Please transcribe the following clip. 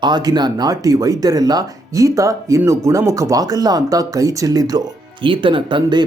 ಆಗಿನ ನಾಟಿ ವೈದ್ಯರೆಲ್ಲ ಈತ ಇನ್ನು ಗುಣಮುಖವಾಗಲ್ಲ ಅಂತ ಕೈ ಚೆಲ್ಲಿದ್ರು. ಈತನ ತಂದೆ.